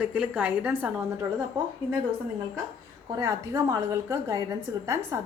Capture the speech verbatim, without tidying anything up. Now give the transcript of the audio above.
ഡെക്കിൽ guidance ആണ് വന്നിട്ടുള്ളത്. അപ്പോൾ ഇന്നേ ദിവസം നിങ്ങൾക്ക് കുറേ അധികം ആളുകൾക്ക് ഗൈഡൻസ് കിട്ടാൻ സാധ്യത.